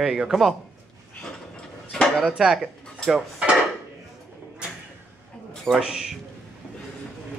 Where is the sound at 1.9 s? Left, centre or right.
Centre.